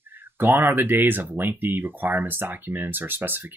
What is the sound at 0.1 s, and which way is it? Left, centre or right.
Speech, right.